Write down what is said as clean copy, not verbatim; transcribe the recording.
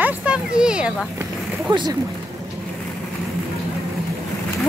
Ж там Єва? Боже мой.